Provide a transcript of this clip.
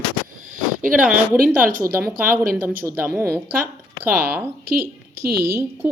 ఇక్కడ గుడింతాలు చూద్దాము. కా గుడింతం చూద్దాము. క, కా, కి, కీ, కు.